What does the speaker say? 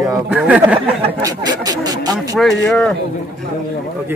Yeah, bro. I'm free here. Okay.